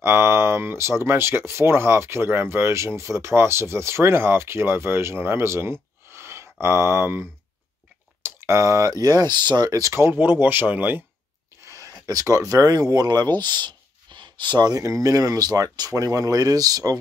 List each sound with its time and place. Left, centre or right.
0.0 s speech: right
9.7 s speech: right
9.9 s speech: right
11.6 s speech: right
14.8 s speech: right